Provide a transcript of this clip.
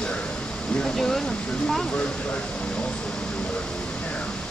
Area. We don't want to contribute to bird strikes, and we also want to do whatever we can.